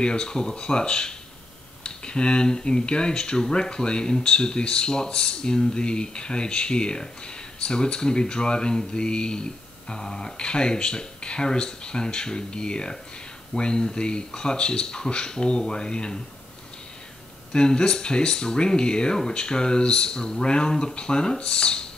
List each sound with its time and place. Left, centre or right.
0.0 s speech: left
17.5 s speech: left